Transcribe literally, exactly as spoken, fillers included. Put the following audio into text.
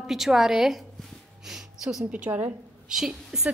Picioare, sus în picioare și să